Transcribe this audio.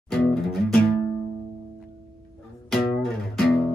(no speech)